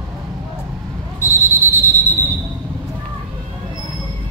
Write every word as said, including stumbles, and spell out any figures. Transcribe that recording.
(no speech)